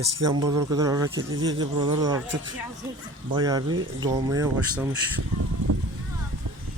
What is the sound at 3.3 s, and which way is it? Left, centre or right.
Speech, centre.